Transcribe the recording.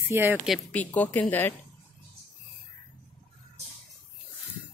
See, I have kept peacock in that.